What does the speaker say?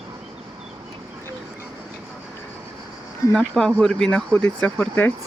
На пагорбі знаходиться фортеця.